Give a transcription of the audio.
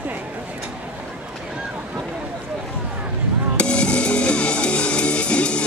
Thing.